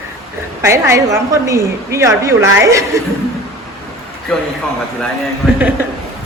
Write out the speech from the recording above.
ไปไทยสองคนนี่มียอดวิวหลาย ช่วงนี้ห้องกับสิไลแน่หน่อย